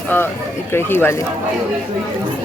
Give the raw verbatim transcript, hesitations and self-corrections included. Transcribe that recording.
अ, इकडे ही वाली.